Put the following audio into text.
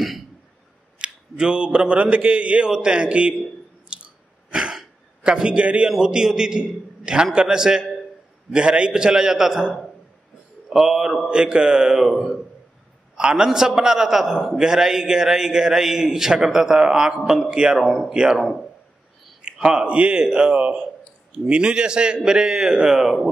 जो ब्रह्मरंध्र के ये होते हैं कि काफ़ी गहरी अनुभूति होती थी, ध्यान करने से गहराई पे चला जाता था और एक आनंद सब बना रहता था। गहराई गहराई गहराई इच्छा करता था, आंख बंद किया रहूं किया रहूं। हाँ, ये मीनू जैसे मेरे।